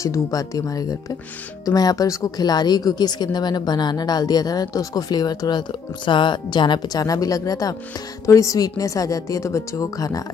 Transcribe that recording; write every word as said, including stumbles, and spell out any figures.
धूप आती है हमारे घर पे। तो मैं यहाँ पर इसको खिला रही हूँ क्योंकि इसके अंदर मैंने बनाना डाल दिया था ना, तो उसको फ्लेवर थोड़ा सा जाना पहचाना भी लग रहा था, थोड़ी स्वीटनेस आ जाती है तो बच्चों को खाना।